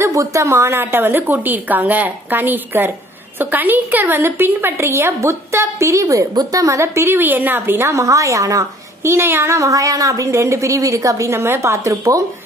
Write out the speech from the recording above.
புத்த மாநாட்டை வந்து கூட்டியிருக்காங்க கனிஷ்கர். சோ கனிஷ்கர் வந்து பின்பற்றிய புத்த பிரிவு, புத்த மத பிரிவு என்ன அப்படின்னா மகாயானா. ஹீனயானா, மகாயானா அப்படின்னு ரெண்டு பிரிவு இருக்கு அப்படின்னு நம்ம பார்த்திருப்போம்.